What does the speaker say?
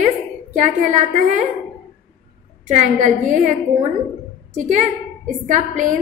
क्या कहलाता है? ट्रायंगल। ये है कोन, ठीक है, इसका प्लेन।